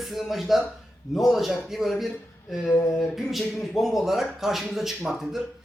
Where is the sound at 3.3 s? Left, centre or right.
Centre.